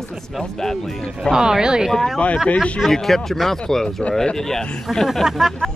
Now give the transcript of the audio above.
It smells badly. Oh, really? Buy a face shield. You kept your mouth closed, right? Yes.